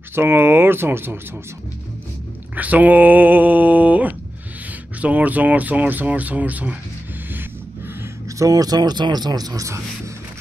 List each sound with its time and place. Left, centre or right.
0.1 s speech: right
2.5 s speech: centre
8.3 s speech: right